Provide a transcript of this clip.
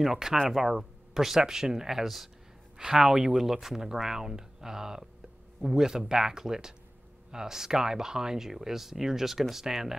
Kind of our perception as how you would look from the ground with a backlit sky behind you is you're just going to stand